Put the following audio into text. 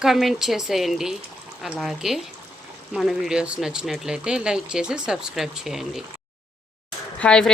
Comment చేసేయండి. అలాగే మన వీడియోస్ నచ్చినట్లయితే లైక్ చేసి సబ్స్క్రైబ్ చేయండి. హాయ్.